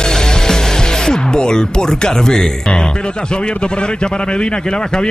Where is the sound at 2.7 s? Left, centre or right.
Left.